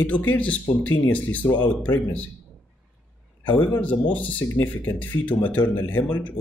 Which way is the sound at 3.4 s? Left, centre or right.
Left.